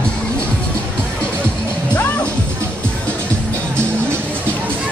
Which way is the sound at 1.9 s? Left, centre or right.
Centre.